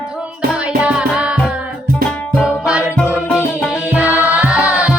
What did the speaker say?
দয়াল তোমার দুনিয়া।